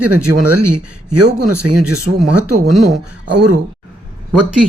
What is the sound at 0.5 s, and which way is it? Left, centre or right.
Speech, right.